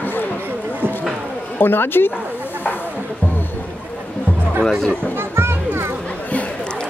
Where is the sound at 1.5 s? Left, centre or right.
Left.